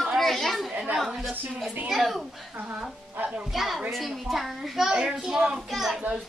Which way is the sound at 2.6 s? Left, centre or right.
Right.